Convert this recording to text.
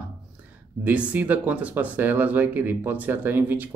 Decida quantas parcelas vai querer, pode ser até em 24.